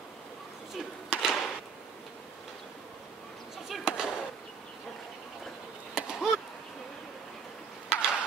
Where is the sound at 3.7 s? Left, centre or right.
Centre.